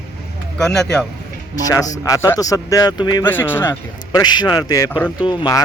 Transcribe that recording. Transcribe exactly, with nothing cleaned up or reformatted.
करण्यात यावं. शास आता तर सध्या तुम्ही प्रशिक्षणार्थी. प्रशिक्षणार्थी आहे, परंतु महा.